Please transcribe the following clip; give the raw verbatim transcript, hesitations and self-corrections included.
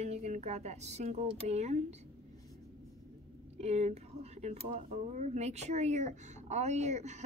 Then you're gonna grab that single band and pull, and pull it over. Make sure your all your